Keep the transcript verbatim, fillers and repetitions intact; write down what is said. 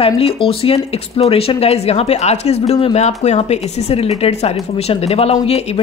Family ocean exploration. Guys यहाँ पे आज के इस वीडियो में मैं आपको यहाँ पे इसी से रिलेटेड सारी इन्फॉर्मेशन देने वाला हूँ। ये इवेंट।